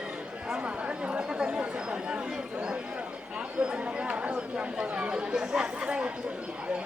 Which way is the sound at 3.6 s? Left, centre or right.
Centre.